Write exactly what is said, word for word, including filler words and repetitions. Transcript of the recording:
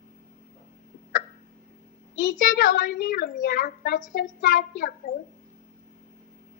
İyice de oynayalım ya. Başka bir şarkı yapalım.